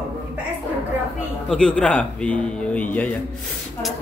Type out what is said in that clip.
IPS geografi. Oh, geografi. Oh iya ya.